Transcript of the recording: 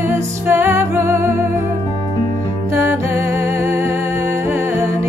Is fairer than any.